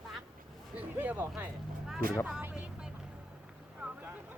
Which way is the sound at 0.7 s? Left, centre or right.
Right.